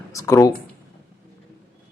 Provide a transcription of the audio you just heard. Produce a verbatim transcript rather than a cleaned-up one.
Screw.